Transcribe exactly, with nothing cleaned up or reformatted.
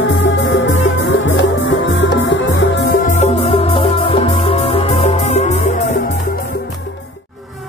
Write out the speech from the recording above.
(no speech)